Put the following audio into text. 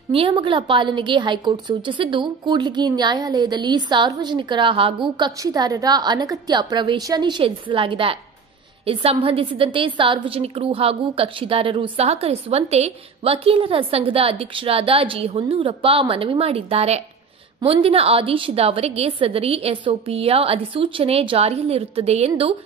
ನಿಯಮಗಳ ಪಾಲನೆಗೆ ಹೈಕೋರ್ಟ್ ಸೂಚಿಸಿದ್ದು, ಕೂಡ್ಲಿಗಿ ನ್ಯಾಯಾಲಯದಲ್ಲಿ ಸಾರ್ವಜನಿಕರ ಹಾಗೂ ಕಕ್ಷಿದಾರರ ಅನಗತ್ಯ ಪ್ರವೇಶ ನಿಷೇಧಿಸಲಾಗಿದೆ. ಈ ಸಂಬಂಧಿಸಿದಂತೆ ಸಾರ್ವಜನಿಕರು ಹಾಗೂ ಕಕ್ಷಿದಾರರು ಸಹಕರಿಸುವಂತೆ ವಕೀಲರ ಸಂಘದ ಅಧ್ಯಕ್ಷರಾದ ಜಿ ಹೊನ್ನೂರಪ್ಪ ಮನವಿ ಮಾಡಿದ್ದಾರೆ. ಮುಂದಿನ ಆದೇಶದವರೆಗೆ ಸದರಿ ಎಸ್ಒಪಿಯ ಅಧಿಸೂಚನೆ ಜಾರಿಯಲ್ಲಿರುತ್ತದೆ ಎಂದು.